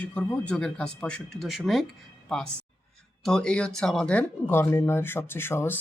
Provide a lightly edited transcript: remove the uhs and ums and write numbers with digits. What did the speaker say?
করব যোগের কাজ, 65.5। তো এই হচ্ছে আমাদের গড় নির্ণয়ের সবচেয়ে সহজ।